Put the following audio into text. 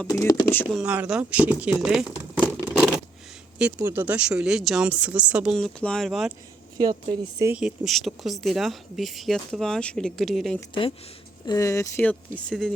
Büyükmüş bunlar da bu şekilde. Evet, burada da şöyle cam sıvı sabunluklar var. Fiyatları ise 79 lira bir fiyatı var. Şöyle gri renkte. Fiyatı ise dediğim